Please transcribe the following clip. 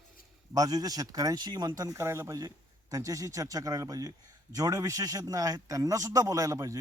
बाजूच्या शेतकऱ्यांशी मंथन करायला पाहिजे, त्यांच्याशी चर्चा करायला पाहिजे, जेवढे विशेषज्ञ आहेत त्यांनासुद्धा बोलायला पाहिजे.